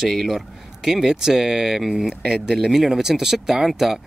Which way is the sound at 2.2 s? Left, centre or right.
Centre.